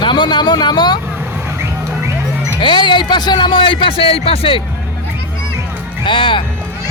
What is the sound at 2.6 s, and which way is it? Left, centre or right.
Speech, left.